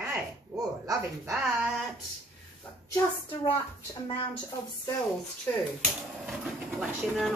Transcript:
Okay, whoa, loving that. Got just the right amount of cells too. Well, actually, no,